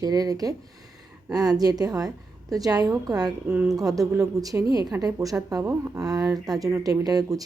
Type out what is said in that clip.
সেরে রেখে যেতে হয়। তো যাই হোক, ঘরদোরগুলো গুছিয়ে নিয়ে এখানটায় প্রসাদ পাবো, আর তার জন্য টেবিলটাকে গুছিয়ে।